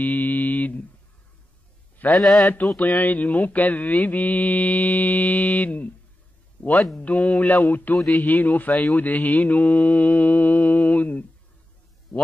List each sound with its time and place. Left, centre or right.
0.0 s a sound: left
2.1 s a man's voice: centre
2.6 s mantra: centre
3.0 s mantra: left